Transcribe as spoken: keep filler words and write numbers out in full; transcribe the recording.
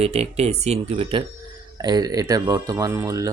এটা একটা AC incubator, এটার বর্তমান মূল্য।